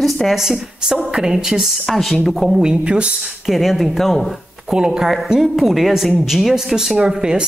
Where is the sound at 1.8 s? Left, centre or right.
Centre.